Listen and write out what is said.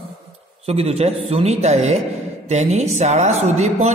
શું કીધું છે? સુનીતાએ તેની શાળા સુધી.